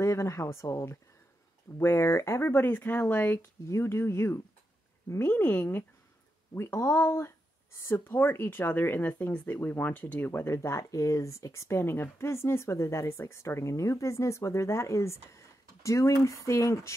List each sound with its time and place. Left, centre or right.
0.0 s speech: left
3.6 s speech: left
5.3 s speech: left